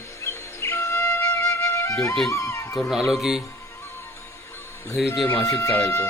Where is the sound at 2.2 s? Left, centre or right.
Left.